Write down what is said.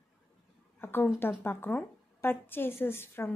Account தான் பார்க்குறோம். Purchases from.